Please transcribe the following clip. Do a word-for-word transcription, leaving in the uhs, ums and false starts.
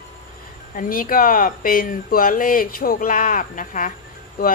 อันนี้ก็เป็นตัวเลขโชคลาภนะคะ ตัว